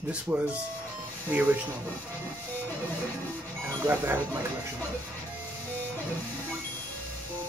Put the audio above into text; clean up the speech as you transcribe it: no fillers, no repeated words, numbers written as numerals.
This was the original, and I'm glad to have it in my collection.